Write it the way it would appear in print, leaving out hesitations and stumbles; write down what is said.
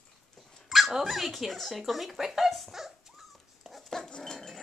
Okay, kids, should I go make breakfast?